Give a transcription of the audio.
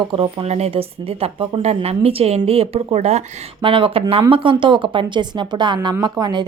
ఒక రూపంలో అనేది వస్తుంది. తప్పకుండా నమ్మి చేయండి. ఎప్పుడు కూడా మనం ఒక నమ్మకంతో ఒక పని చేసినప్పుడు ఆ నమ్మకం అనేది.